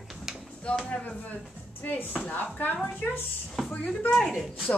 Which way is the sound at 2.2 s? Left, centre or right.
Left.